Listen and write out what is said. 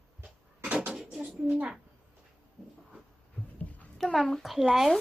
Tu mam klej.